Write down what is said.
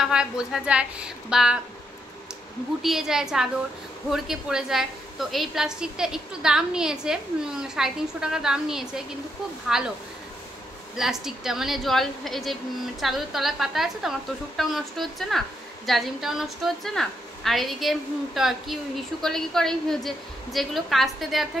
হয়, বোঝা যায়, বা গুটিয়ে যায় চাদর, ভড়কে পড়ে যায়। তো এই প্লাস্টিকটা একটু দাম নিয়েছে, 350 টাকা দাম নিয়েছে, কিন্তু খুব ভালো প্লাস্টিকটা। মানে জল এই যে চাদরের তলায় পাতা আছে তো আমার তোষকটাও নষ্ট হচ্ছে না, জাজিমটাও নষ্ট হচ্ছে না। আর এদিকে কি হিসু করলে কী করে, যে যেগুলো কাচতে দেওয়ার থাকে।